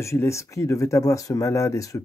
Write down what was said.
Agile esprit devait avoir ce malade et ce